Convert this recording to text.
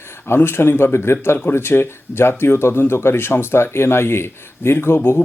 আনুষ্ঠানিকভাবে গ্রেপ্তার করেছে জাতীয় তদন্তকারী সংস্থা এনআইএ। দীর্ঘ বহু